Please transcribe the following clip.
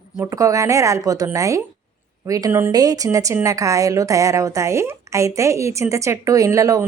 ముట్టుకోగానే రాలిపోతున్నాయి. వీటి నుండి చిన్న చిన్న కాయలు తయారవుతాయి. అయితే ఈ చింత చెట్టు ఇళ్ళలో.